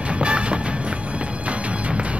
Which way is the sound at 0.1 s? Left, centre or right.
Right.